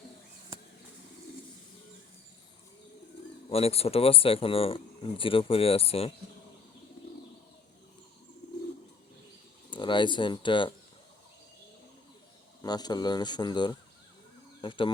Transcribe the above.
অনেক ছোট বাচ্চা এখনো জিরো পরে আছে। রাইস হ্যান্ডটা মাশাআল্লাহ অনেক সুন্দর একটা।